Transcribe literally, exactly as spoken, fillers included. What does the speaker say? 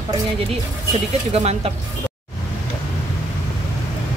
Jadi sedikit juga mantap.